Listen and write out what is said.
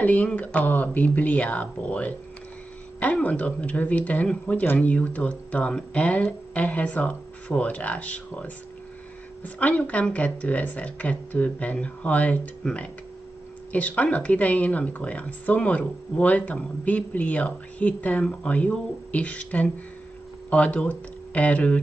Channeling a Bibliából. Elmondom röviden, hogyan jutottam el ehhez a forráshoz. Az anyukám 2002-ben halt meg, és annak idején, amikor olyan szomorú voltam, a Biblia, a hitem, a jó Isten adott erőt.